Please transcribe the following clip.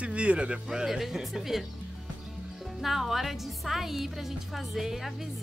Se vira depois. Janeiro a gente se vira. Na hora de sair pra gente fazer a visita.